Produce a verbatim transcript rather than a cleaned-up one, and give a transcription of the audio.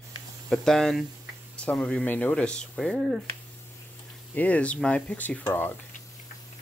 But then some of you may notice, where is my Pixie Frog?